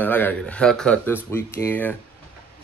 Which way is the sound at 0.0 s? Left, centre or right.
Centre.